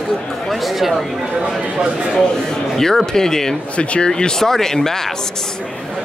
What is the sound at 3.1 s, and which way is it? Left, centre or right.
Speech, centre.